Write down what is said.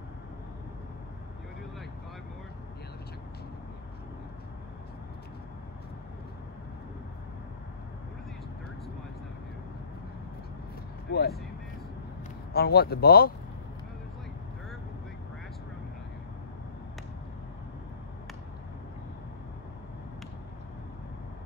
You want to do like 5 more? Yeah, let me check my phone real quick. What are these dirt spots out here? Have you What? seen these? On what, the ball? No, there's like dirt with like grass around it out here.